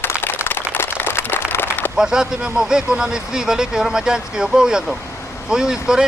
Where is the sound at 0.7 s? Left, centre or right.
Left.